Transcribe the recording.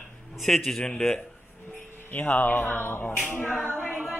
聖地巡礼。你好。